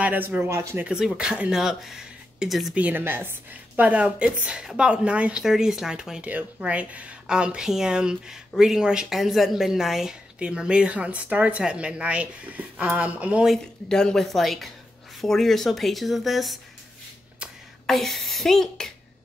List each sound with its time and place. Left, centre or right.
0.0 s speech: right
0.4 s speech: right
0.8 s speech: centre
1.5 s speech: centre
2.7 s speech: right
3.0 s a woman's voice: right
3.8 s speech: right
5.4 s speech: centre
6.2 s speech: right; by 10.1 s centre
10.4 s speech: centre
13.8 s speech: centre
17.8 s speech: centre